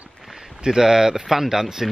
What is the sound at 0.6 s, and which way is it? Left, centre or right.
Speech, centre.